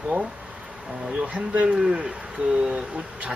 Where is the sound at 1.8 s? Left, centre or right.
Centre.